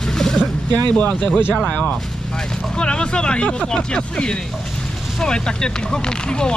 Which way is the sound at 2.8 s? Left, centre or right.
Left.